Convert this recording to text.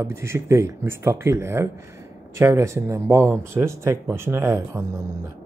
Bitişik değil, müstakil ev. Çevresinden bağımsız, tek başına ev anlamında.